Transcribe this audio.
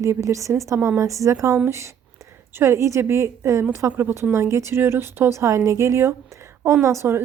Ekleyebilirsiniz. Tamamen size kalmış. Şöyle iyice bir mutfak robotundan geçiriyoruz. Toz haline geliyor. Ondan sonra